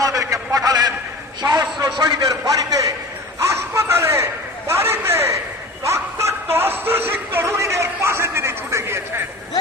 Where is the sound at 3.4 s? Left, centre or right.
Right.